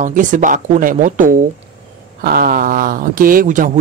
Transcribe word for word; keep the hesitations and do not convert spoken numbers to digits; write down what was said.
Okey, sebab aku naik motor. Ha, okey, hujan.